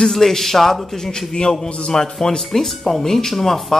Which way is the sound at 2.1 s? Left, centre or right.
Centre.